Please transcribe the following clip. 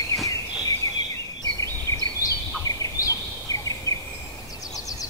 (no speech)